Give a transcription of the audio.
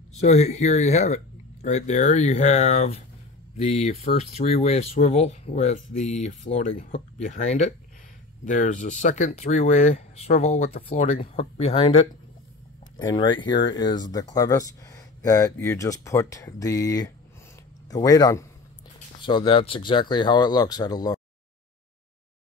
So here you have it. Right there you have the first three-way swivel with the floating hook behind it. There's a second three-way swivel with the floating hook behind it. And right here is the clevis that you just put the weight on. So that's exactly how it looks. It'll look.